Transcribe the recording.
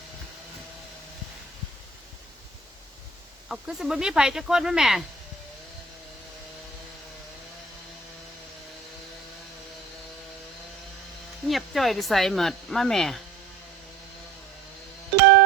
เอาคือสิบ่มีไผจักคนมาแม่ เงียบจ้อยไปใส่หมดมาแม่